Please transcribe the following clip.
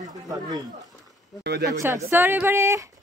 আচ্ছা স্যার, এবারে।